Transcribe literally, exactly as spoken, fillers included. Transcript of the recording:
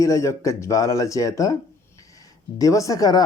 యొక్క జ్వాలల చేత దివసకర.